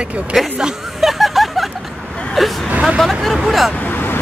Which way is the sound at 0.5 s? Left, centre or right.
Centre.